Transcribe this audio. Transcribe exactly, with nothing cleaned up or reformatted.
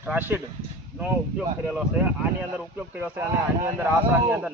ટ્રાસિડનો ઉપયોગ કરેલો છે. આની અંદર ઉપયોગ કર્યો છે અને આની અંદર આ સારની અંદર.